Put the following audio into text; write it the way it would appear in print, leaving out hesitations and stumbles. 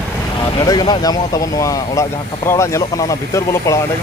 ᱟᱨ ᱱᱚᱰᱮ ᱜᱮ ᱱᱟᱦᱟᱜ ᱧᱟᱢᱚᱜᱼᱟ ᱛᱟᱵᱚᱱ ᱱᱚᱣᱟ ᱚᱲᱟᱜ, ᱡᱟᱦᱟᱸ ᱠᱷᱟᱯᱨᱟ ᱚᱲᱟᱜ ᱧᱮᱞᱚᱜ ᱠᱟᱱᱟ, ᱚᱱᱟ ᱵᱷᱤᱛᱟᱹᱨ ᱵᱚᱞᱚ ᱯᱟᱲᱟᱜᱼᱟ, ᱚᱸᱰᱮ ᱜᱮ᱾